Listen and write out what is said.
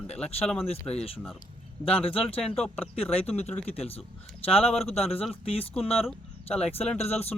లక్షల మంది స్ప్రే చేసి ఉన్నారు. దాని రిజల్ట్స్ ఏంటో ప్రతి రైతు మిత్రుడికి తెలుసు. చాలా వరకు దాని రిజల్ట్స్ తీసుకున్నారు, చాలా ఎక్సలెంట్ రిజల్ట్స్.